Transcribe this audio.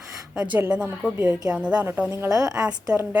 Gel നമുക്ക് ഉപയോഗിക്കാവുന്നതാണ് കേട്ടോ. നിങ്ങൾ ആസ്റ്ററിന്റെ